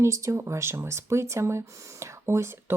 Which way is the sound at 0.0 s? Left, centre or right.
Right.